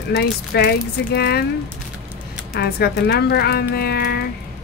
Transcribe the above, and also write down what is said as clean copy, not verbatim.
Nice bags again. It's got the number on there.